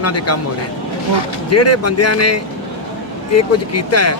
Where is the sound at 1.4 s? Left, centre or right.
Left.